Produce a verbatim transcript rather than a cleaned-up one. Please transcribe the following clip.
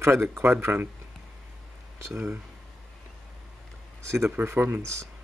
Try the quadrant. So see the performance.